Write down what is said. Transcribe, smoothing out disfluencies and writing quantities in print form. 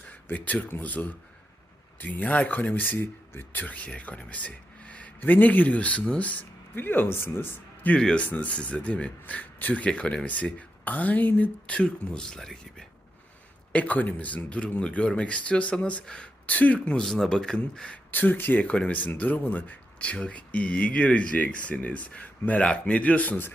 Ve Türk muzu, dünya ekonomisi ve Türkiye ekonomisi. Ve ne görüyorsunuz? Biliyor musunuz? Görüyorsunuz siz de, değil mi? Türk ekonomisi aynı Türk muzları gibi. Ekonomimizin durumunu görmek istiyorsanız Türk muzuna bakın. Türkiye ekonomisinin durumunu çok iyi göreceksiniz. Merak mı ediyorsunuz?